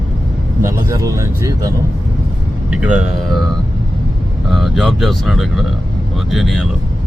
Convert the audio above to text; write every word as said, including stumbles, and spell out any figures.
నల్లజర్ల నుంచి తను ఇక్కడ ఆ, జాబ్ చేస్తున్నాడు ఇక్కడ వర్జీనియాలో.